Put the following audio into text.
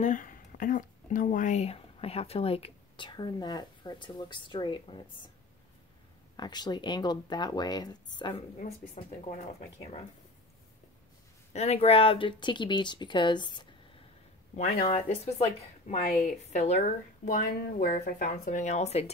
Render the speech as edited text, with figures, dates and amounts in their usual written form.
I don't know why I have to like turn that for it to look straight when it's actually angled that way. Must be something going on with my camera. And then I grabbed Tiki Beach because why not? This was like my filler one where if I found something else, I'd